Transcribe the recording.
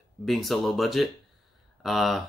Being so low budget.